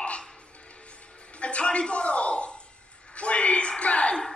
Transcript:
A tiny bottle! Please, bang!